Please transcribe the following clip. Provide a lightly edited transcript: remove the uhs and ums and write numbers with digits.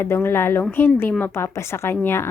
Lalong hindi mapapasa kanya.